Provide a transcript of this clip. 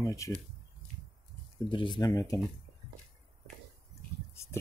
Чи під різними там.